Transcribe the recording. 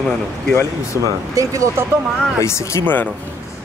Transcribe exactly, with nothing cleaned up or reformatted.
Mano. Porque olha isso, mano. Tem piloto automático. Isso aqui, mano.